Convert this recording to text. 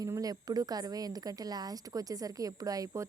మినుములు ఎప్పుడు కరువే, ఎందుకంటే లాస్ట్కి వచ్చేసరికి ఎప్పుడు అయిపోతుంది.